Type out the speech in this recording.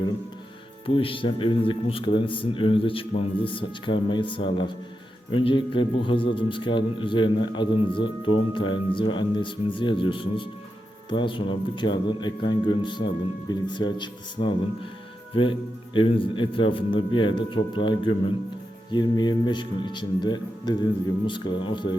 Bu işlem evinizdeki muskaların sizin önünüze çıkarmayı sağlar. Öncelikle bu hazırladığımız kağıdın üzerine adınızı, doğum tarihinizi ve anne isminizi yazıyorsunuz. Daha sonra bu kağıdın ekran görüntüsünü alın, bilgisayar çıktısını alın ve evinizin etrafında bir yerde toprağa gömün. 20-25 gün içinde dediğiniz gibi muskaların ortaya